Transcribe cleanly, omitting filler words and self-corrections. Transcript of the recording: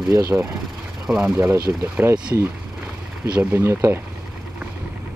Wie, że Holandia leży w depresji i żeby nie te.